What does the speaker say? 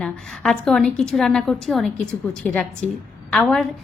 আজকে অনেক কিছু রান্না করছি, অনেক কিছু গুছিয়ে রাখছি। আবার।